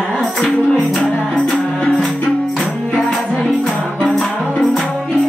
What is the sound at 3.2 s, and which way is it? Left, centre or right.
Music, centre.